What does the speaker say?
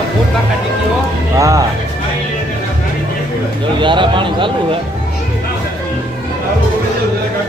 હા, જો યારા પાણી ચાલુ છે.